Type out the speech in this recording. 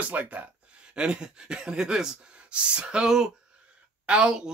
Just like that. And it is so